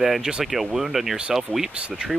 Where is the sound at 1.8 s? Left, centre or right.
Right.